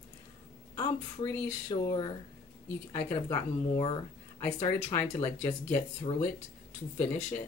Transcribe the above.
I'm pretty sure I could have gotten more. I started trying to like just get through it to finish it.